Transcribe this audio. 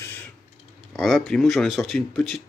Alors là, Plymouth, j'en ai sorti une petite.